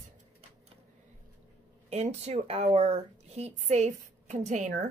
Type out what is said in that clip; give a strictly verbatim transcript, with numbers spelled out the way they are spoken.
Into our heat safe container.